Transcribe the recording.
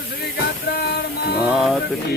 શ્રી ગાત્રાળ માત કી.